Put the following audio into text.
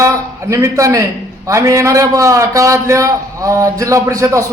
निमित्ताने आम्ही येणाऱ्या काळातल्या जिल्हा परिषद असो.